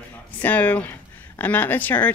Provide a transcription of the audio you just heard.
So I'm at the church.